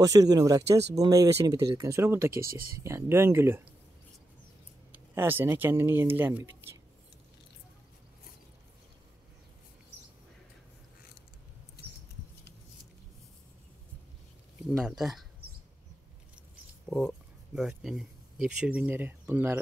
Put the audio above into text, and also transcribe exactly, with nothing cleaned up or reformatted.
O sürgünü bırakacağız. Bu meyvesini bitirdikten sonra bunu da keseceğiz. Yani döngülü. Her sene kendini yenileyen bir bitki. Bunlar da o böğürtlenin dip sürgünleri. Bunlar